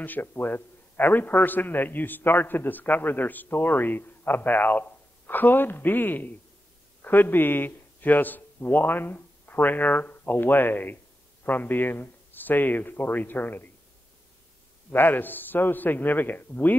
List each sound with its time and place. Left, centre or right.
0.0 s a man's voice: left
14.9 s a man's voice: left